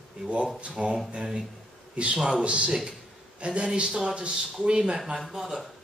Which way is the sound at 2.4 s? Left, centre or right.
Right.